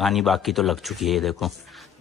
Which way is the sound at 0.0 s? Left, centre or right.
Centre.